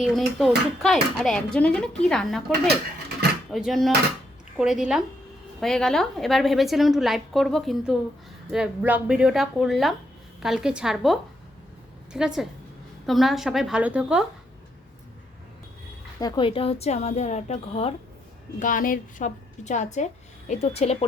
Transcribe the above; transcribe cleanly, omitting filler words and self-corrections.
উনি তো ওষুধ খায়, আর একজনের জন্য কী রান্না করবে, ওই জন্য করে দিলাম, হয়ে গেল। এবার ভেবেছিলাম একটু লাইভ করব, কিন্তু ব্লগ ভিডিওটা করলাম, কালকে ছাড়বো, ঠিক আছে? তোমরা সবাই ভালো থেকো। দেখো এটা হচ্ছে আমাদের একটা ঘর, গানের সব কিছু আছে। এই তো ছেলে।